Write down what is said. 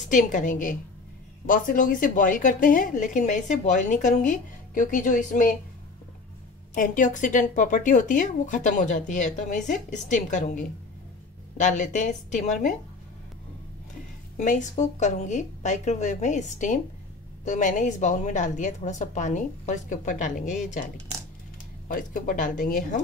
Steam करेंगे। बहुत से लोग इसे बॉईल करते हैं, लेकिन मैं इसे बॉईल नहीं करूंगी क्योंकि जो इसमें एंटीऑक्सीडेंट प्रॉपर्टी होती है वो ख़त्म हो जाती है, तो मैं इसे स्टीम करूंगी। डाल लेते हैं स्टीमर में। मैं इसको करूंगी माइक्रोवेव में स्टीम। तो मैंने इस बाउल में डाल दिया थोड़ा सा पानी और इसके ऊपर डालेंगे ये जाली और इसके ऊपर डाल देंगे हम।